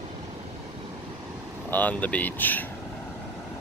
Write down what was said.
On the beach.